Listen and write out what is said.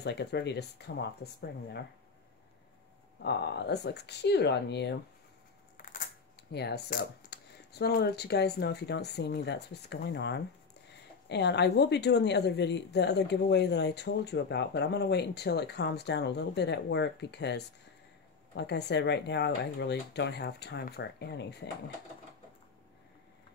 Like it's ready to come off the spring there. Aw, this looks cute on you. Yeah, so just want to let you guys know if you don't see me, that's what's going on. And I will be doing the other video, the other giveaway that I told you about, but I'm going to wait until it calms down a little bit at work because, like I said, right now I really don't have time for anything.